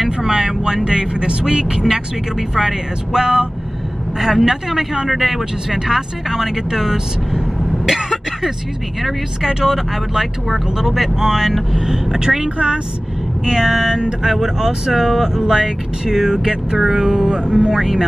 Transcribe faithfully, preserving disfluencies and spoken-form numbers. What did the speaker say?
For my one day for this week. Next week it'll be Friday as well. I have nothing on my calendar today, which is fantastic. I wanna get those excuse me, interviews scheduled. I would like to work a little bit on a training class, and I would also like to get through more emails.